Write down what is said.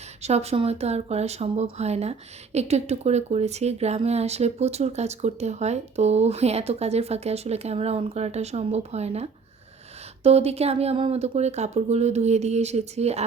সব সময় তো আর করা সম্ভব হয় না, একটু একটু করে করেছি। গ্রামে আসলে প্রচুর কাজ করতে হয়, তো এত কাজের ফাঁকে আসলে ক্যামেরা অন করাটা সম্ভব হয় না। তো ওদিকে আমি আমার মতো করে কাপড়গুলো ধুয়ে দিয়ে এসেছি।